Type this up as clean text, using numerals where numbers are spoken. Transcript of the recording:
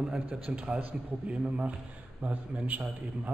Eines der zentralsten Probleme macht, was Menschheit eben hat.